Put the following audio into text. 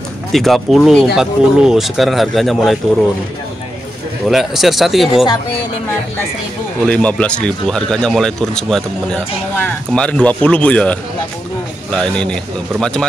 30, 40, sekarang harganya mulai turun. Boleh share satu ya, Bu? Sapi 15.000. 15.000, harganya mulai turun semua teman-teman ya. Semua. Kemarin 20 Bu ya. 20. Lah ini nih, bermacam-macam.